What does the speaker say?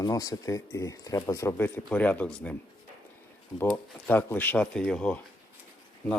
Носити, і треба зробити порядок з ним. Бо так лишати його на